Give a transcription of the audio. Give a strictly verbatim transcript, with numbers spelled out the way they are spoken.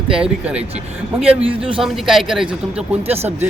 तयारी करायची. मग या वीस दिवसामध्ये काय करायचं? तुमच्या कोणत्या सब्जेक्ट?